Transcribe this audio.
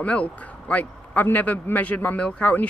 Milk. Like, I've never measured my milk out, and you